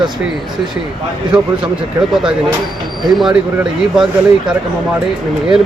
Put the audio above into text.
ಶ್ರೀ ಶ್ರೀ ಶ್ರೀ ಕೇಶವಪುರಿ ಸ್ವಾಮೀಜಿ ಕೇಳ್ಕೊತಾ ಇದ್ದೀನಿ, ದಯಮಾಡಿ ಗುರುಗಳೇ, ಈ ಭಾಗದಲ್ಲಿ ಈ ಕಾರ್ಯಕ್ರಮ ಮಾಡಿ. ನಿಮ್ಗೆ ಏನು.